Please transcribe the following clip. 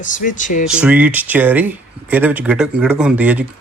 Sweet cherry. Sweet cherry. ایہدے وچ گڑک گڑک ہوندی ہے جی۔